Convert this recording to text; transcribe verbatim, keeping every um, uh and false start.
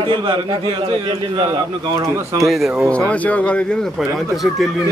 तेल भएर नि दिइहाल्छ आफ्नो गाउँठाउँमा। त्यही त हो। समाजसेवा गराइदिनु न पहिला, अनि त्यसो तेल लिनु।